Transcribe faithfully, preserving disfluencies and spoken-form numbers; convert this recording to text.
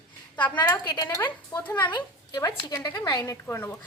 তো আপনারাও কেটে নেবেন। প্রথমে আমি এবার চিকেনটাকে ম্যারিনেট করে নেবো।